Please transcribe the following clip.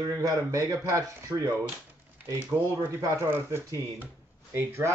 We've had a mega patch trios, a gold rookie patch auto 15, a draft.